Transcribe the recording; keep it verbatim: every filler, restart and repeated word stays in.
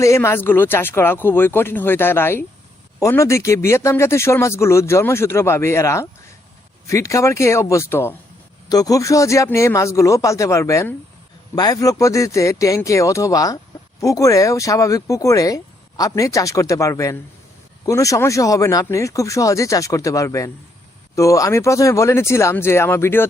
এই মাছগুলো চাষ করা খুবই কঠিন হয়ে দাঁড়ায়। অন্যদিকে ভিয়েতনাম জাতের শোল মাছগুলো জন্মসূত্রভাবে এরা ফিট খাবার খেয়ে অভ্যস্ত। তো খুব সহজে আপনি এই মাছগুলো পালতে পারবেন। বায়োফ্লক পদ্ধতিতে ট্যাঙ্কে অথবা পুকুরে, স্বাভাবিক পুকুরে আপনি চাষ করতে পারবেন, কোনো সমস্যা হবে না, আপনি খুব সহজেই চাষ করতে পারবেন। তো আমি প্রথমে বলে নিচ্ছিলাম যে আমার ভিডিও।